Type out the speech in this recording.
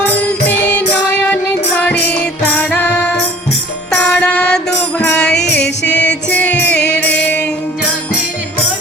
বলতে নয়ন ঝরে তারা, তারা দু ভাই এসেছে রে। যাদের।